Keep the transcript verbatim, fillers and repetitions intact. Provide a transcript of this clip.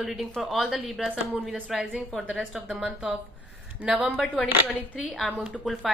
Reading for all the Libra Sun, Moon, Venus, Rising for the rest of the month of November twenty twenty-three. I'm going to pull five.